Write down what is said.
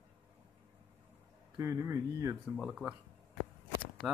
Tüyünü müyünü yiyor bizim balıklar.